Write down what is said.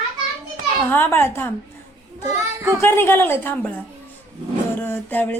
हा बाळा थांब, तर कुकर निघाला, थांब बाळा. तर त्यावेळेस.